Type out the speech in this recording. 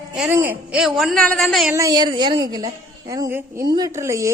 இறங்கு. ஏ, ஒன்னால தாண்டா எல்லாம் ஏறுது. இறங்கு கீழே இறங்கு. இன்வெர்டர்ல.